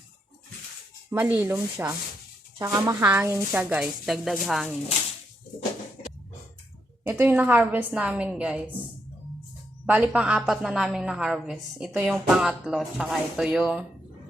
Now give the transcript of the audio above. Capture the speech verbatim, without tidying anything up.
Malilom siya. Tsaka mahangin siya, guys. Dagdag hangin. Ito yung na-harvest namin, guys. Bali, pang-apat na namin na-harvest. Ito yung pangatlo. Tsaka ito yung